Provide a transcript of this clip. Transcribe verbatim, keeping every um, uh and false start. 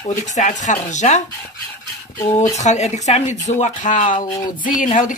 وديك الساعة تخرجها وتخل ديك الساعة ملي تزوقها وتزينها وديك.